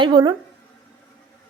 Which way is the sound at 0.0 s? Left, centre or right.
Centre.